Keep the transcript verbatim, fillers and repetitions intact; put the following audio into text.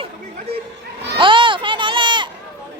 เออ แค่นั้นแหละ